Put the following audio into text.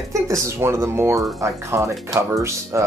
I think this is one of the more iconic covers.